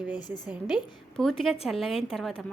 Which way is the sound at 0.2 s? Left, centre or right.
Centre.